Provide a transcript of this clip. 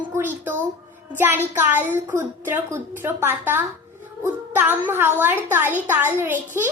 অঙ্কুরিত জানি কাল ক্ষুদ্র ক্ষুদ্র পাতা, উদ্দাম হাওয়ার তালে তাল রেখে।